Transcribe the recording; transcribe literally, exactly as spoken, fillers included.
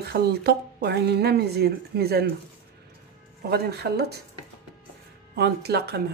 نخلطو وعينينا ميزان ميزاننا، وغادي نخلط وغنتلاقى معكم.